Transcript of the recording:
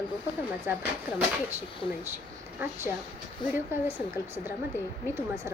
उपक्रमाचा भाग क्रमांक 179. आजच्या व्हिडिओ काव्य संकल्प सदरामध्ये मी तुम्हा सर्वांना.